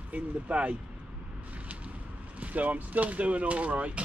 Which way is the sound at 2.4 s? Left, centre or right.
Right.